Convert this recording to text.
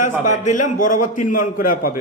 বাদ দিলাম, বরাবর 3 মণ করে পাবে।